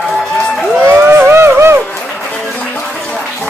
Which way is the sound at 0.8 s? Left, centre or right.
Right.